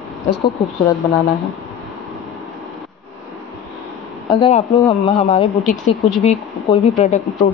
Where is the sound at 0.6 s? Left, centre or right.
Centre.